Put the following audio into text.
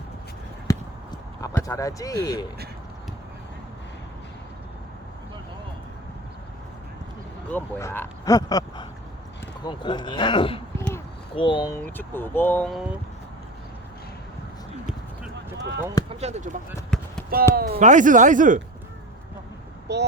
아빠 잘하지? 그건 뭐야? 그건 공이야? 공, 축구공. 축구공. 삼촌한테 줘봐. 뻥. Nice, nice. 뻥.